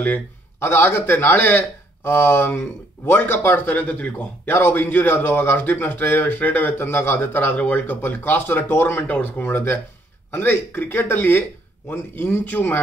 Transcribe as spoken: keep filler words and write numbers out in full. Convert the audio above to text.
ಅದಾಗತ್ತೆ. ನಾಳೆ world cup ಆಡ್ತಾರೆ ಅಂತ ತಿಳ್ಕೊ, ಯಾರೋ ಒಬ್ಬ ಇಂಜುರಿ ಆದ್ರು ಅವಾಗ ಹರ್ಷದೀಪ್ನ stray straight away ತಂದಾಗ ಅದೇ ಥರ ಆದರೆ ವರ್ಲ್ಡ್ ಕಪ್ಪಲ್ಲಿ ಕಾಸ್ಟ್ ಎಲ್ಲ ಟೂರ್ನಮೆಂಟ್ ಓಡಿಸ್ಕೊಂಡ್ಬಿಡುತ್ತೆ. ಅಂದರೆ ಕ್ರಿಕೆಟಲ್ಲಿ ಒಂದು ಇಂಚು.